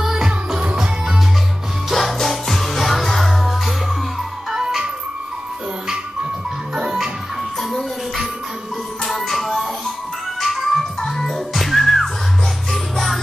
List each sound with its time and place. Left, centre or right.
0.0 s music: centre
1.9 s music: centre
4.5 s ice cream truck: centre
6.7 s music: centre
9.0 s music: centre